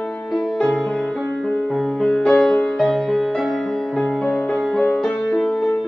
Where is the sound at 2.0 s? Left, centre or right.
Centre.